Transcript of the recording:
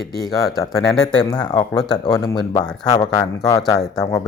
ดีก็จัดไฟแนนซ์ได้เต็มนะฮะออกรถจัดโอน10,000 บาท ค่าประกันก็จ่ายตามความ